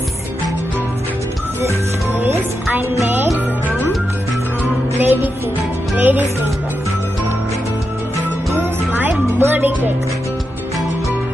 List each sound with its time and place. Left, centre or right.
2.2 s music: right
4.9 s music: right
8.5 s music: right
9.4 s speech: right